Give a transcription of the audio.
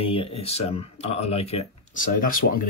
It's I like it. So that's what I'm going